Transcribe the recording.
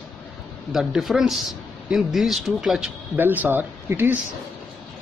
The difference in these two clutch belts are, it is